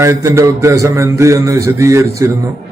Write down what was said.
ആയത്തിന്റെ ഉദ്ദേശം എന്ത് എന്ന് വിശദീകരിച്ചിരുന്നു.